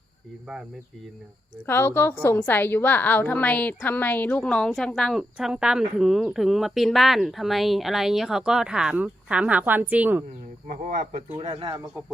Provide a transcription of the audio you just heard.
ปีนบ้านไม่ปีนเนี่ย เขาก็สงสัยอยู่ว่าเอาทำไมลูกน้องช่างตั้มถึงมาปีนบ้านทำไมอะไรเงี้ยเขาก็ถามหาความจริง มาเพราะว่าประตูด้านหน้ามันก็